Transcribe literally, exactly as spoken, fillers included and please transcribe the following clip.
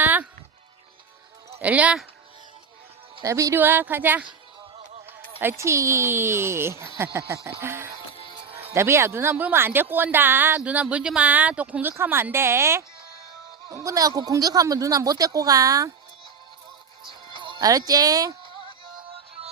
일리와. 나비 이리 와, 가자. 옳지. 나비야, 누나 물면 안 데리고 온다. 누나 물지 마. 또 공격하면 안 돼. 흥분해갖고 공격하면 누나 못 데리고 가. 알았지?